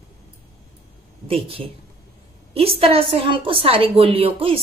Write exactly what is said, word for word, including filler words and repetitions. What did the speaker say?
देखिए इस तरह से हमको सारे गोलियों को इस।